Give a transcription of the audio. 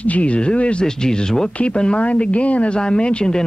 Jesus? Who is this Jesus? Well, keep in mind again, as I mentioned in